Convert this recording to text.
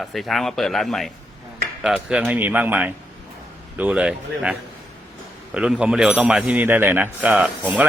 เสียช้างมาเปิดร้านใหม่ ก็เครื่องให้มีมากมาย ดูเลยนะ วัยรุ่นคอมเร็วต้องมาที่นี่ได้เลยนะ ก็ผมก็